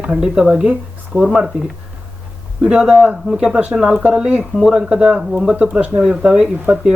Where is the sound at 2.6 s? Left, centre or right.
Centre.